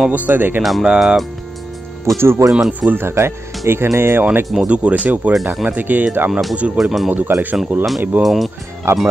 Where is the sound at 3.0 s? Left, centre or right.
Right.